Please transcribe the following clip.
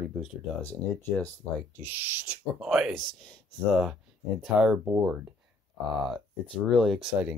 Booster does, and it just like destroys the entire board. It's really exciting.